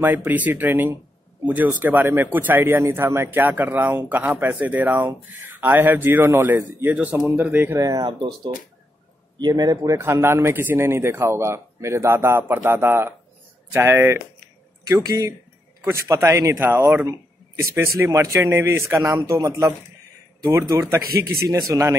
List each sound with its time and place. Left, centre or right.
0.0 s a man's voice: right
7.8 s a man's voice: right
8.2 s speech: right
9.4 s speech: right
9.9 s a man's voice: right
14.9 s a man's voice: right
15.8 s a man's voice: right